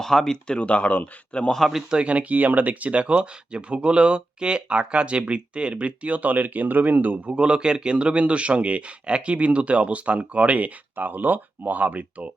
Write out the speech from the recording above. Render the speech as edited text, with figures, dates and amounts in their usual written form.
মহাবৃত্তের উদাহরণ। তাহলে মহাবৃত্ত এখানে কি আমরা দেখছি দেখো, যে ভূগোলকে আঁকা যে বৃত্তের বৃত্তীয় তলের কেন্দ্রবিন্দু ভূগোলকের কেন্দ্রবিন্দুর সঙ্গে একই বিন্দুতে অবস্থান করে তা হলো মহাবৃত্ত।